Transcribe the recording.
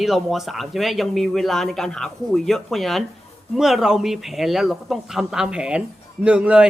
เราม.3 ใช่ไหมยังมีเวลาในการหาคู่อีกเยอะเพราะฉะนั้นเมื่อเรามีแผนแล้วเราก็ต้องทำตามแผนหนึ่งเลย